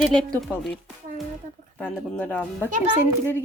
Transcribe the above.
Laptop alayım. Bana da bak. Ben de bunları aldım. Bakayım seninkileri.